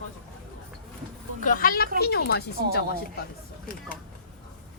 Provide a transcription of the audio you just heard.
그 할라피뇨 맛이 진짜 맛있다 했어. 그니까.